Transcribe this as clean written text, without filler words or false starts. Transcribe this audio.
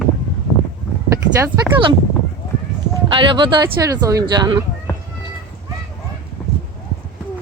Bakacağız bakalım. Arabada açarız oyuncağını.